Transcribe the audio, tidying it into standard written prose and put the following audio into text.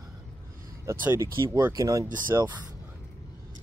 I'll tell you to keep working on yourself.